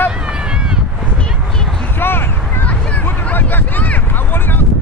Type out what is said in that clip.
Sean, put it right back in there. I want it out.